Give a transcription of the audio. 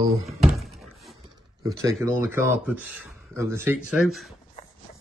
We've taken all the carpets and the seats out.